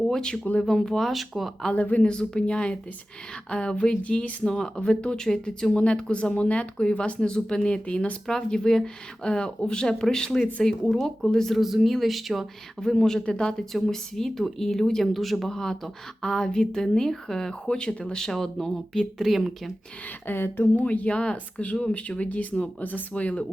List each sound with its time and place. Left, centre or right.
0.1 s speech: centre
1.7 s speech: left
2.0 s speech: centre
8.3 s speech: centre
10.9 s speech: centre
11.3 s speech: centre
11.5 s speech: centre
13.1 s speech: centre
18.3 s speech: centre
19.4 s speech: centre
20.2 s speech: left
20.8 s speech: left